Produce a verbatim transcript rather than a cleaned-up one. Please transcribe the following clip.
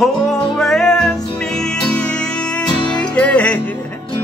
Always me, yeah.